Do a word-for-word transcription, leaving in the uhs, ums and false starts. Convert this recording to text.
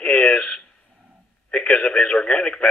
is because of his organic matter.